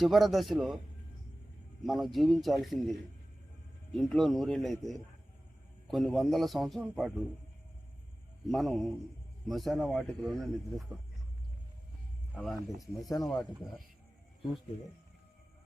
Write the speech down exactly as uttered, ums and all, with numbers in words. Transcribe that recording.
చివరి దశలో మనం జీవించాల్సింది ఇంట్లో నూరేళ్ళు అయితే కొన్ని వందల సంవత్సరాల పాటు మనం శ్మశాన వాటికలోనే నిద్రిస్తాం. అలాంటి శ్మశాన వాటిక చూస్తే.